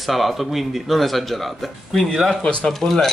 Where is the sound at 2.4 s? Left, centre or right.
Left.